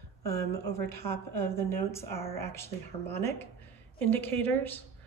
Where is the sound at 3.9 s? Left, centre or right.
Centre.